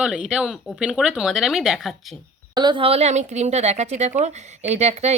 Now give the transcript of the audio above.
চলো এটা ওপেন করে তোমাদের আমি দেখাচ্ছি। চলো তাহলে আমি ক্রিমটা দেখাচ্ছি। দেখো এইটা একটা।